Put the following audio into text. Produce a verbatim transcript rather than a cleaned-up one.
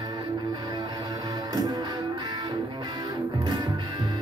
(no speech)